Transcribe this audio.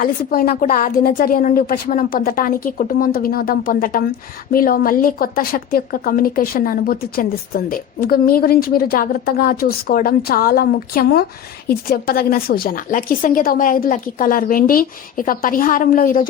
అలసిపోయినా కూడా దినచర్య నుండి ఉపశమనం పొందటానికి కుటుంబంతో వినోదం పొందటం మీలో మళ్ళీ కొత్త శక్తి యొక్క కమ్యూనికేషన్ అనుభూతి చెందిస్తుంది. ఇంకా మీ గురించి మీరు జాగ్రత్తగా చూసుకోవడం చాలా ముఖ్యము. ఇది చెప్పదగిన సూచన. లక్కీ సంఖ్య 95, లక్కీ కలర్ వెండి. ఇక పరిహారంలో ఈరోజు.